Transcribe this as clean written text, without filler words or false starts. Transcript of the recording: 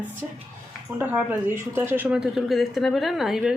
আসছে, মনটা খারাপ লাগছে। এই সুতো আসার সময় তুতুলকে দেখতে না পেরে না এবার।